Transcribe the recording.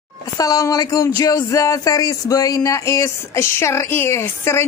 Assalamualaikum Jauza Series by Nais Syar'i.